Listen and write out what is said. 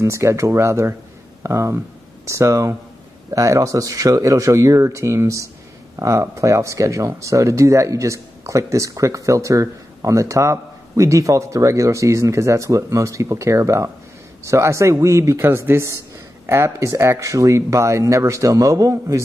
Schedule rather. It also it'll show your team's playoff schedule. So to do that, you just click this quick filter on the top. We default to the regular season because that's what most people care about. So I say we because this app is actually by Neverstill Mobile, who's